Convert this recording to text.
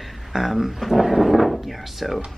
Yeah, so.